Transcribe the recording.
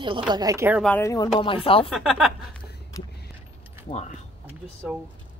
It look like I care about anyone but myself. Wow. I'm just so.